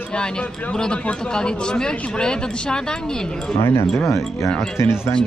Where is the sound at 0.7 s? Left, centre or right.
Centre.